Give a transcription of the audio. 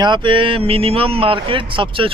यहाँ पे minimum market सबसे।